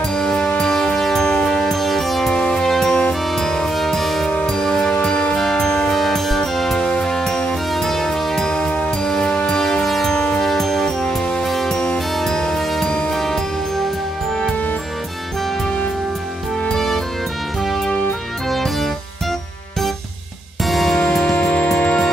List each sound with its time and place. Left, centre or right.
0.1 s music: centre
2.3 s music: centre
2.6 s music: centre
4.9 s music: left
5.9 s music: centre
8.5 s music: centre
9.6 s music: centre
10.1 s music: centre
10.4 s music: centre
16.7 s music: centre
18.5 s music: centre
20.6 s music: centre